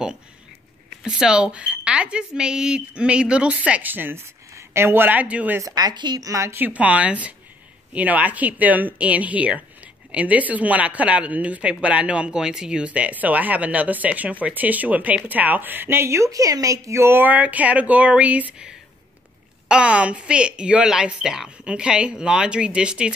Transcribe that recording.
So I just made little sections. And what I do is I keep my coupons, you know, I keep them in here. And this is one I cut out of the newspaper, but I know I'm going to use that. So I have another section for tissue and paper towel. Now you can make your categories fit your lifestyle, okay? Laundry, dish